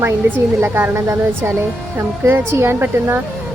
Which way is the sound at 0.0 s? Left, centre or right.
Right.